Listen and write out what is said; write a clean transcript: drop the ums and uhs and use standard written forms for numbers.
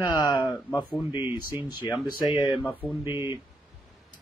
Mafundi sinshi, ambe seye mafundi.